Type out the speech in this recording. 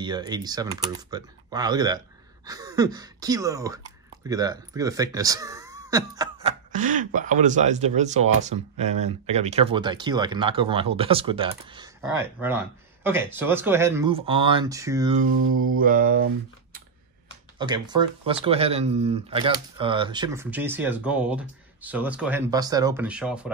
87 proof, but wow, look at that. Kilo. Look at that. Look at the thickness. Wow, what a size difference. It's so awesome. Man, I gotta be careful with that kilo. I can knock over my whole desk with that. All right, right on. Okay, so let's go ahead and move on to, okay, first, let's go ahead and I got a shipment from JCS Gold. So let's go ahead and bust that open and show off what